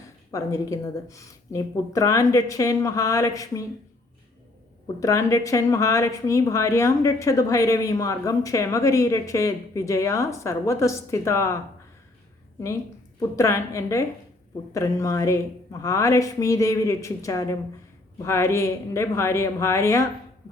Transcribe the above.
പറഞ്ഞിരിക്കുന്നത്. ഇനി പുത്രാൻ രക്ഷേൻ മഹാലക്ഷ്മി, പുത്രാൻ രക്ഷേൻ മഹാലക്ഷ്മി ഭാര്യാം രക്ഷത് ഭൈരവി മാർഗം ക്ഷേമകരീ രക്ഷേത് വിജയ സർവതസ്ഥിത. ഇനി പുത്രാൻ, എന്റെ പുത്രന്മാരെ മഹാലക്ഷ്മി ദേവി രക്ഷിച്ചാലും ഭാര്യയെ, എന്റെ ഭാര്യ.